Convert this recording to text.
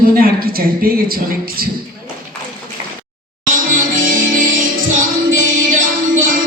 জীবনে আর কি চাই, পেয়ে গেছি অনেক কিছু।